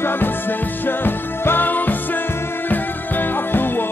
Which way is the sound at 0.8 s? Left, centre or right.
Left.